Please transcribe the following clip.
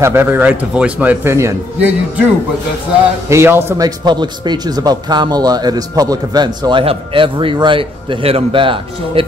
Have every right to voice my opinion. Yeah, you do, but that's not... He also makes public speeches about Kamala at his public events, so I have every right to hit him back. So,